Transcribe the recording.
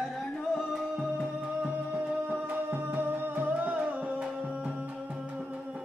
ಶರಣೋ.